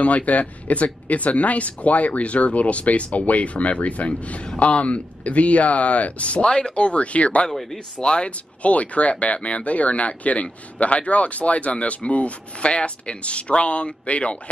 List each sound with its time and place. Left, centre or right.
0.0 s speech: left
8.0 s speech: left
8.6 s speech: left